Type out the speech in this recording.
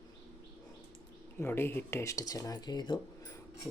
ನೋಡಿ, ಹಿಟ್ಟು ಎಷ್ಟು ಚೆನ್ನಾಗಿ ಇದು.